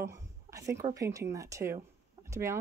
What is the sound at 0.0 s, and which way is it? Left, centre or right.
Speech, centre.